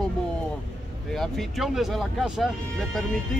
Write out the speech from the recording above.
Como anfitriones de la casa, me permití.